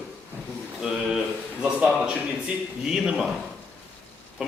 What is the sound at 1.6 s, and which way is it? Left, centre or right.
A man's voice, centre.